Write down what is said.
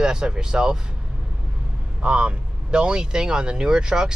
That stuff yourself. The only thing on the newer trucks